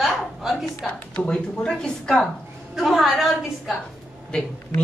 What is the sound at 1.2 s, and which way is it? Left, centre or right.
A man's voice, left.